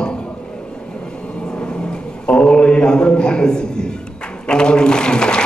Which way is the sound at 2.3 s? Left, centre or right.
Left.